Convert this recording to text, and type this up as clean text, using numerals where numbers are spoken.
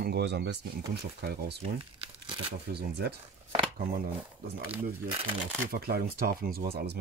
Gehäuse am besten mit einem Kunststoffkeil rausholen. Ich habe dafür so ein Set. Kann man dann, das sind alle möglichen, kann man auch Türverkleidungstafeln und sowas alles mit.